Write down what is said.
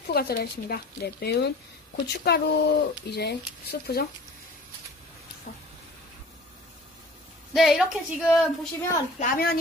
스프가 들어있습니다. 네, 매운 고춧가루 이제 스프죠. 네, 이렇게 지금 보시면 라면이.